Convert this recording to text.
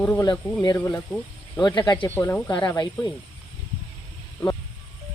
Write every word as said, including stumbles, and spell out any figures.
పురుగులకు మెరుగులకు నోట్లకు వచ్చే పొలం ఖరాబ్ అయిపోయింది.